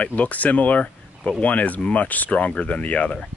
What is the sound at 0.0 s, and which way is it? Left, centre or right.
Speech, left.